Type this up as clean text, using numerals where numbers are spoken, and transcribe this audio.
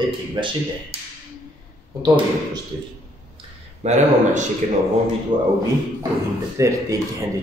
Êk beşê deh. Qutabiyên xweştivî. Merema me çêkirina van vîdeo ew bî ku hîn pitir têgihindê.